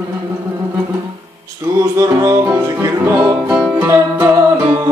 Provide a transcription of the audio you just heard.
Στους δρόμους γυρνώ με τα.